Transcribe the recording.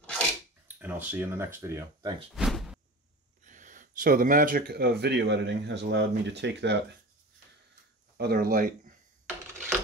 And I'll see you in the next video. Thanks. So the magic of video editing has allowed me to take that other light.